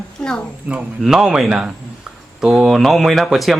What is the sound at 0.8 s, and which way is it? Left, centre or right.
Speech, centre.